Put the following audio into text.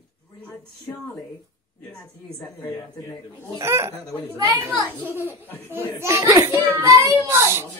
Charlie knew how to use that very well, didn't he? Thank you very much. Thank you very much.